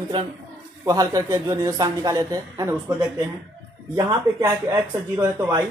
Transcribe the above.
समीकरण को हल करके जो निर्देशांक निकाले थे, है ना, उसको देखते हैं। यहाँ पे क्या है कि x 0 है तो y।